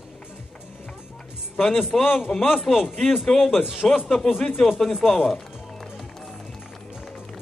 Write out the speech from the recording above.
Станіслав Маслов, Київська область, шоста позиція у Станіслава.